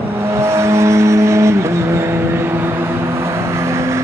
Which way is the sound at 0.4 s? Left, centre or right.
Right.